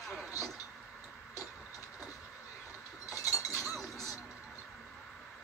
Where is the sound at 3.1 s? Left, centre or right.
Left.